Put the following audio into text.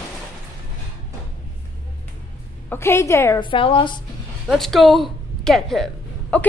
Okay there, fellas. Let's go get him.